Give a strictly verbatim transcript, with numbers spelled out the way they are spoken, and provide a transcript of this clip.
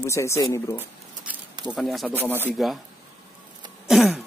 Cc ini bro, bukan yang satu koma tiga.